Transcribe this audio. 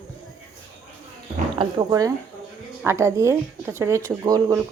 অল্প করে আটা দিয়ে এটা ছোটো গোল গোল।